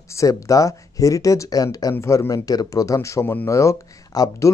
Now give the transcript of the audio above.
Save the heritage and এনভায়রনমেন্টের প্রধান সমন্বয়ক আব্দুল।